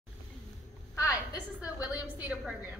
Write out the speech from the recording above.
Hi, this is the Williams Theater Program.